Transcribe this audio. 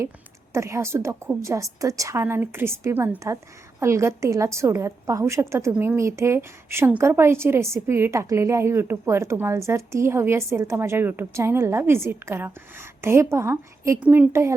तर ह्यासुद्धा खूप जास्त छान आणि क्रिस्पी बनतात. अलगद तेलात सोडूयात. पाहू शकता तुम्ही, मी इथे शंकरपाळीची रेसिपी टाकलेली आहे यूट्यूबवर. तुम्हाला जर ती हवी असेल तर माझ्या यूट्यूब चॅनलला व्हिजिट करा. तर हे पहा, 1 मिनटं ह्याला.